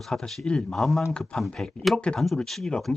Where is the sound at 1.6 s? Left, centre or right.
Centre.